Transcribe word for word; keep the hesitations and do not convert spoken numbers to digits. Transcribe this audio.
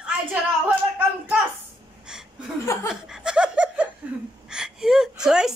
Ay, jara, wala kang kas. So, I.